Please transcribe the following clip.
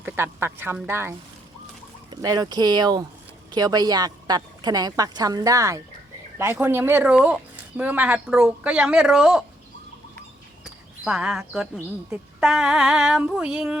ไปตัดปักชำได้ ไดโนเคล เคลใบหยากตัดแขนงปักชำได้ หลายคนยังไม่รู้ มือมาหัดปลูกก็ยังไม่รู้ ฝากกดติดตามผู้หญิง